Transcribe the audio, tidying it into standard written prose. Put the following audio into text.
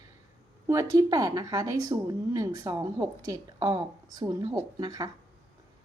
งวดที่ 8 นะคะ ได้ 0 1 2 6 7 ออก 06 นะคะ